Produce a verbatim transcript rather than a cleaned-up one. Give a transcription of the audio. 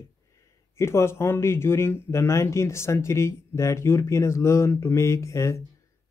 It was only during the nineteenth century that Europeans learned to make a